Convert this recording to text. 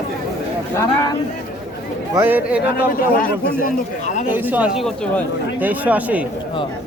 ভাই, এটার দাম কেমন বলতেছে? 2380 করছে ভাই। 2380। হ্যাঁ।